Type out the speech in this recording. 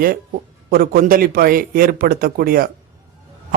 ஒரு கொந்தளிப்பை ஏற்படுத்தக்கூடிய.